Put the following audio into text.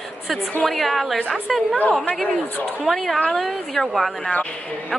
To $20. I said, no, I'm not giving you $20. You're wilding out.